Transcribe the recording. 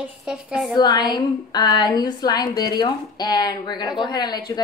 Slime, new slime video, and we're gonna go ahead and let you guys.